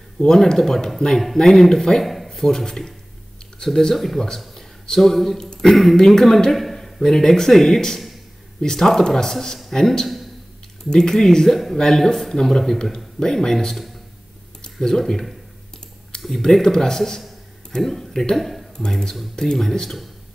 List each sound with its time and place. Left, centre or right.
0.5 s speech: centre
4.6 s a sound: centre
5.4 s speech: centre
5.7 s speech: centre
16.3 s speech: centre
18.8 s speech: centre